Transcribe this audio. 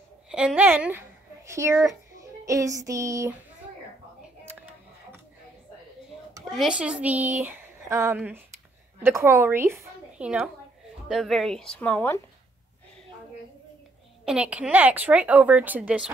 And then here is the, this is the coral reef, you know, the very small one. And it connects right over to this